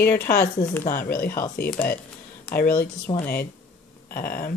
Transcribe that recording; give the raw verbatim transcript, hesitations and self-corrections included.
Tater tots, this is not really healthy, but I really just wanted um,